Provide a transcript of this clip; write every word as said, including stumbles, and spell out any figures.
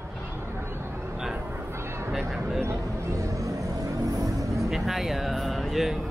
បាទនៅខាងលើនេះនេះហើយយើង។